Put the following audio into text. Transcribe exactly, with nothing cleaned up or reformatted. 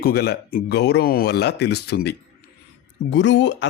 గల గౌరవం వల్ల తెలుస్తుంది. గురువు.